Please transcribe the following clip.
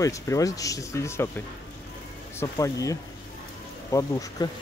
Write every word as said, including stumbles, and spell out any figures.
Давайте, привозите шестидесятый. Сапоги, подушка.